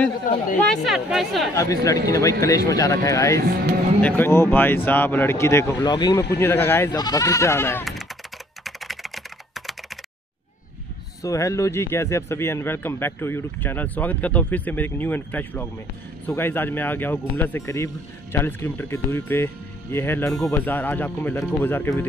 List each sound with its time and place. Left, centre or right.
0.3 s speech: left
0.7 s speech: centre
1.5 s speech: centre
3.4 s speech: right
4.2 s speech: centre
8.6 s typing: centre
11.2 s speech: centre